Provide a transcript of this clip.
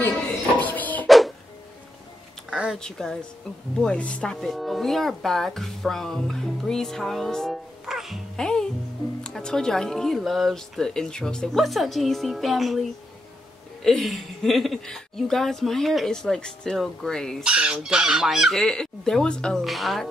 Alright, you guys. Boy, stop it. We are back from Bree's house. Hey, I told y'all he loves the intro. Say, what's up, GEC family? You guys, my hair is like still gray, so don't mind it. There was a lot.